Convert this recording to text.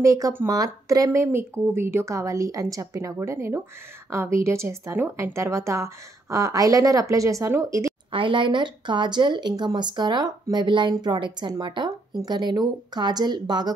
Makeup మాత్రమే మీకు video కావాలి అని చెప్పినా కూడా నేను వీడియో చేస్తాను. అండ్ తర్వాత ఐలైనర్ అప్లై చేశాను. ఇది ఐలైనర్, కాజల్ ఇంకా మస్కారా మెబిలైన్ ప్రోడక్ట్స్ అనమాట. ఇంకా నేను కాజల్ బాగా